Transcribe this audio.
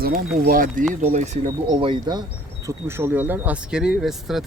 Zaman bu vadiyi, dolayısıyla bu ovayı da tutmuş oluyorlar. Askeri ve stratejik.